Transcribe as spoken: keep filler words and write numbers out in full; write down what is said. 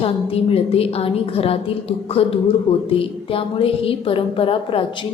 शांती मिळते आणि घरातील दुःख दूर होते. त्यामुळे ही परंपरा प्राचीन.